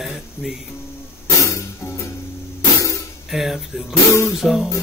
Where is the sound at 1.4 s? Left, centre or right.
Left.